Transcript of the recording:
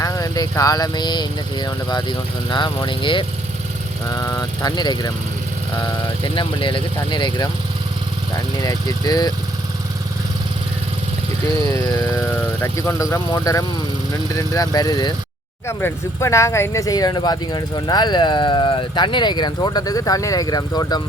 நாங்கள் இன்றைய காலமே என்ன செய்யறோம்னு பார்த்தீங்கன்னு சொன்னால், மார்னிங்கே தண்ணி இறைக்கிறோம். தென்னம்பிள்ளைகளுக்கு தண்ணி இறைக்கிறோம். தண்ணி இறைச்சிட்டு ரச்சி கொண்டு இருக்கிறோம். மோட்டரும் நின்று நின்று தான் வருது. வணக்கம் ஃப்ரெண்ட்ஸ், இப்போ நாங்கள் என்ன செய்கிறோம்னு பார்த்தீங்கன்னு சொன்னால், தண்ணி இறைக்கிறோம். தோட்டத்துக்கு தண்ணி இறைக்கிறோம். தோட்டம்.